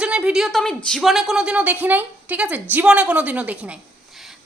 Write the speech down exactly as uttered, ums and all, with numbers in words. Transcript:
Video তো আমি জীবনে কোনো দিনও দেখি নাই, ঠিক আছে? জীবনে কোনো দিনও দেখি নাই।